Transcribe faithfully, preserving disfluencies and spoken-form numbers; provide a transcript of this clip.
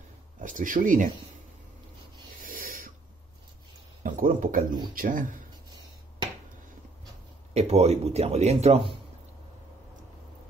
A striscioline, ancora un po' calduccia, eh? E poi buttiamo dentro.